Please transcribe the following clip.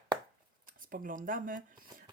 Spoglądamy.